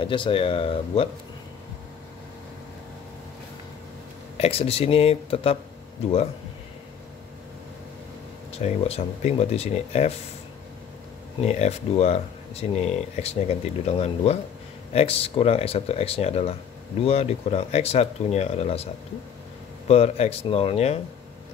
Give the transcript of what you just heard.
Aja saya buat. X di sini tetap 2. Saya buat samping, berarti sini F, ini F2, di sini X-nya ganti dengan 2. X kurang X1, X-nya adalah 2 dikurang X1-nya adalah 1 per X0-nya.